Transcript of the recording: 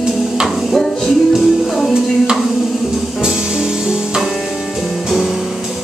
What you gonna do?